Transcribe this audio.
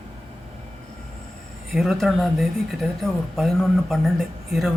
22ஆம் தேதி கிட்டத்தட்ட ஒரு 11, 12 இரவு.